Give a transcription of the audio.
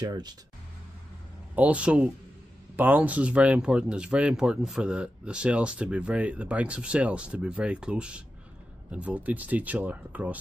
Also, balance is very important. It's very important for the cells to be the banks of cells to be very close in voltage to each other across.